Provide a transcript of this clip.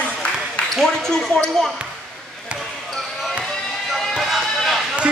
42-41.